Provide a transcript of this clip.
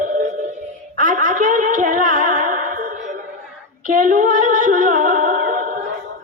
আজকের খেলার খেলোয়াড় সুলভ।